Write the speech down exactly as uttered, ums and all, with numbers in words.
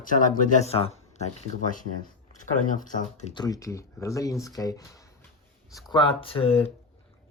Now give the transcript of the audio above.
Marcela Guedesa, takiego właśnie szkoleniowca tej trójki brazylijskiej. Skład y,